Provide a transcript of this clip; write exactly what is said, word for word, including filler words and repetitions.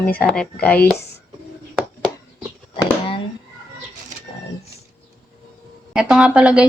Kami sa ref, guys. Ayan. Guys. Ito nga pala, guys.